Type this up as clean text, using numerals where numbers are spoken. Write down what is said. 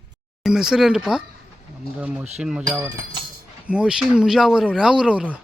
ನಿಮ್ಮ ಹೆಸರೇನ್ರಿಪ್ಪ? ನಮ್ದು ಮೊಹಸಿನ್ ಮುಜಾವರ್. ಮೋಶಿನ್ ಮುಜಾವರ್ ಅವ್ರು ಯಾವ ಊರವರು?